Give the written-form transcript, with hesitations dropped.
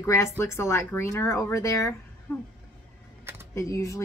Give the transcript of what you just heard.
Grass looks a lot greener over there. It usually